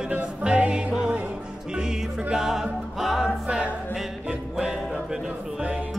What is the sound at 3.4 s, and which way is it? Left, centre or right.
Music, centre.